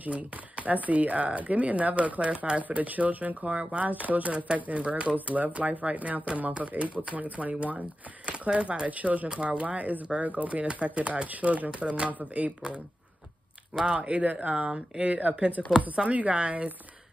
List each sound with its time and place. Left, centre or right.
0.0 s speech: right
3.4 s speech: right
3.9 s speech: right
4.7 s speech: right
5.1 s speech: right
9.3 s speech: right
12.1 s speech: right
13.8 s speech: right